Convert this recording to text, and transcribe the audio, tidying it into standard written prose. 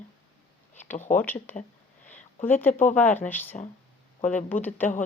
Що хочете? Коли ти повернешся, коли будете.